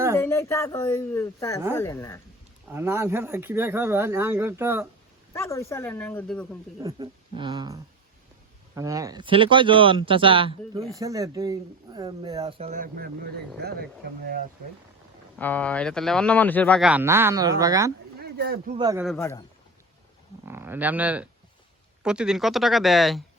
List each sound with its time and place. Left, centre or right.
0.2 s speech: centre
2.6 s speech: centre
5.3 s speech: centre
6.8 s speech: centre; by 13.8 s right
15.4 s speech: centre
18.2 s a sound: right
18.8 s speech: centre
19.0 s speech: centre
20.4 s speech: centre